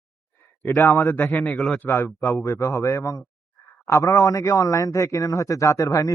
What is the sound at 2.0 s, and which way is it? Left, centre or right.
A man's voice, left.